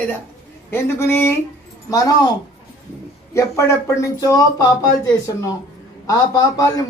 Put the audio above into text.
లేదా? ఎందుకుని మనం ఎప్పటెప్పటి నుంచో పాపాలు చేస్తున్నాం. ఆ పాపాలని.